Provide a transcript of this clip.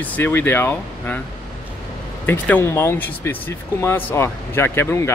Ser o ideal, né? Tem que ter um mount específico, mas ó, já quebra um galho.